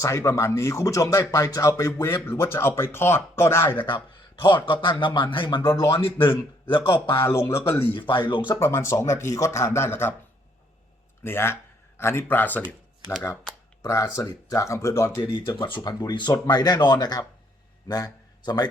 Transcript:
ไซส์ประมาณนี้ คุณผู้ชมได้ไปจะเอาไปเวฟหรือว่าจะเอาไปทอดก็ได้นะครับ ทอดก็ตั้งน้ำมันให้มันร้อนๆนิดนึง แล้วก็ปลาลงแล้วก็หลีไฟลงสักประมาณ 2 นาทีก็ทานได้แล้วครับ นี่ฮะอันนี้ปลาสลิดนะครับ ปลาสลิดจากอำเภอดอนเจดีย์จังหวัดสุพรรณบุรีสดใหม่แน่นอนนะครับ นะสมัย